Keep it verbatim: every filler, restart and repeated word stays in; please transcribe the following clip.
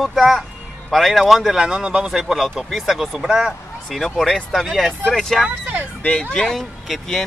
Ruta para ir a Wonderland no nos vamos a ir por la autopista acostumbrada, sino por esta vía estrecha de Jane que tiene.